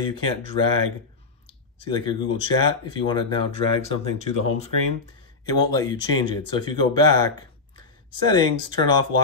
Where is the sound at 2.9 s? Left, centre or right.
Centre.